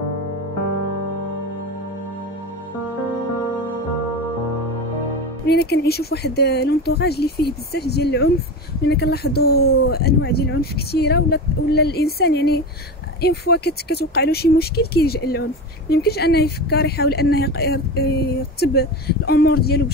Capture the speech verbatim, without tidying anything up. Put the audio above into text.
ولينا كنعيشوا في واحد l'entourage اللي فيه بزاف ديال العنف، ولينا كنلاحظوا أنواع ديال العنف كثيرة، ولا ولا الإنسان يعني une fois كتوقع له شي مشكل كيلجأ للعنف. ما يمكنش انه يفكر يحاول انه يرتب الأمور ديالو.